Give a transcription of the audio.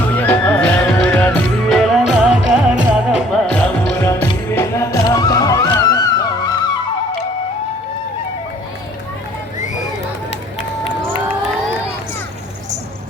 జామురా తిరువేల దాకా రాదమ్మ, జామురా తిరువేల దాకా రాదమ్మ.